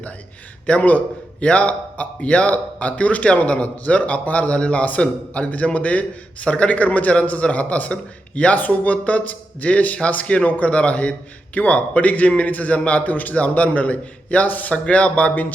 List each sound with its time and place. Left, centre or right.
0.7 s a man's voice: left